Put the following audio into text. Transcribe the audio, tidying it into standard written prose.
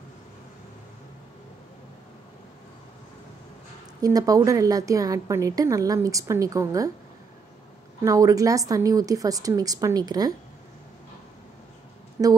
இந்த பவுடர் எல்லாத்தையும் ஆட் பண்ணிவிட்டு நல்லா மிக்ஸ் பண்ணிக்கோங்க. நான் ஒரு கிளாஸ் தண்ணி ஊற்றி ஃபஸ்ட்டு மிக்ஸ் பண்ணிக்கிறேன். இந்த